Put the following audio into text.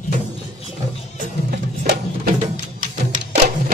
(no speech)